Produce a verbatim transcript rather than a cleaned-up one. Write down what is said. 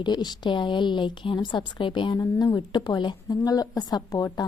Video ഇഷ്ടമായാൽ like ചെയ്യാനും subscribe ചെയ്യാനൊന്നും വിട്ടുപോലെ. നിങ്ങൾ സപ്പോർട്ടാണ്.